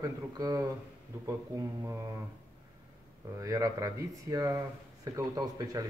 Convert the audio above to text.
Pentru că, după cum era tradiția, se căutau specialiști.